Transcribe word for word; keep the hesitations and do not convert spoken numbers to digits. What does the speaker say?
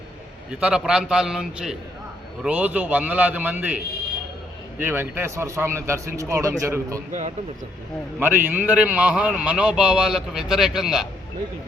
ఇతర ప్రాంతాల నుంచి రోజు వందలాది మంది ఈ వెంకటేశ్వర స్వామిని దర్శించుకోవడం జరుగుతుంది. మరి ఇందరి మహా మనోభావాలకు వ్యతిరేకంగా.